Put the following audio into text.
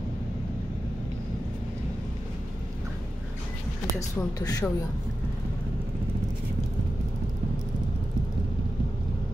I just want to show you.